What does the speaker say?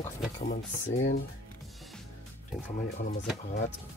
Da kann man es sehen. Den kann man hier auch nochmal separat.